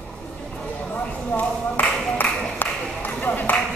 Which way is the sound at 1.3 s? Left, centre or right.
Left.